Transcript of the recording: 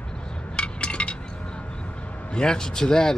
The answer to that